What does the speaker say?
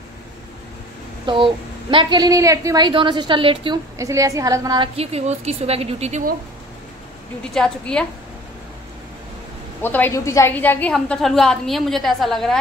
तो मैं अकेली नहीं लेटती हूँ भाई, दोनों सिस्टर लेटती हूँ, इसलिए ऐसी हालत बना रखी है कि वो उसकी सुबह की ड्यूटी थी, वो ड्यूटी जा चुकी है। वो तो भाई ड्यूटी जाएगी जाएगी, हम तो ठलुआ आदमी है, मुझे तो ऐसा लग रहा है।